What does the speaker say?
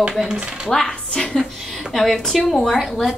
Opened last. Now we have two more.